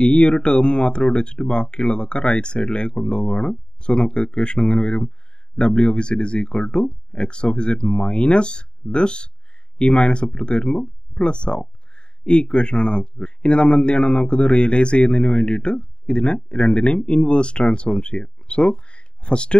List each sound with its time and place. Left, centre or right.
0.0 s speech: left